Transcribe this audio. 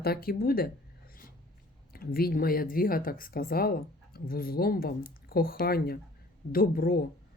Так і буде. Відьма Ядвіга так сказала, вузлом вам кохання, добро.